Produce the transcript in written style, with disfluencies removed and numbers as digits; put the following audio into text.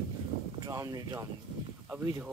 डरावनी डरावनी। अभी देखो।